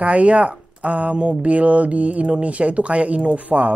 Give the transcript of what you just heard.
Kayak mobil di Indonesia itu kayak Innova.